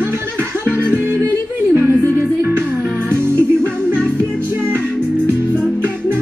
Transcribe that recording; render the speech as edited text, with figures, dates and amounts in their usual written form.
I wanna really, really, really wanna zig a zig ah. If you want my future, forget my.